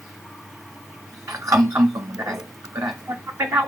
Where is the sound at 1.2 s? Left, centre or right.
Right.